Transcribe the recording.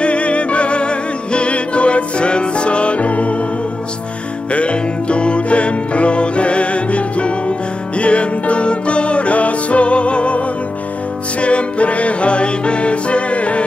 Y tu excelsa luz en tu templo de virtud y en tu corazón siempre hay belleza.